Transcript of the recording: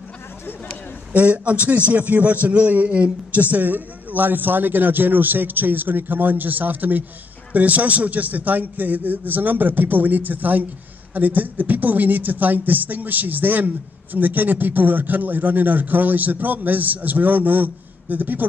I'm just going to say a few words, and really just Larry Flanagan, our General Secretary, is going to come on just after me. But it's also just to thank, there's a number of people we need to thank, and the people we need to thank distinguishes them from the kind of people who are currently running our college. The problem is, as we all know, that the people